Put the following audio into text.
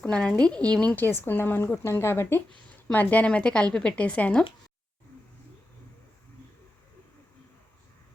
Evening చేసుకుందాం అనుకుంటున్నాం కాబట్టి మధ్యాహ్నం అయితే కలిపి పెట్టేశాను.